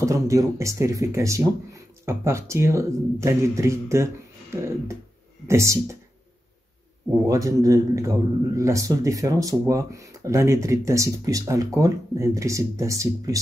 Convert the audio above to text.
نقدروا نديرو estérification à partir d'anhydride d'acide، وغادي نلقاو la seule différence هو l'anhydride d'acide plus alcool، l'anhydride d'acide plus.